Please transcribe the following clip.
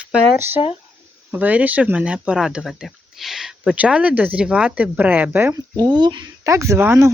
Вперше вирішив мене порадувати. Почали дозрівати бреби у так званого.